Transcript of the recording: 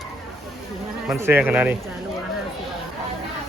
มันแซงขนาดนี้ จ้ะโลละ50